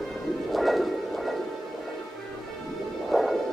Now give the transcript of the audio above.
(no speech)